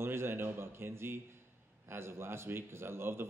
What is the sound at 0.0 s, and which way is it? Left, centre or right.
Speech, right.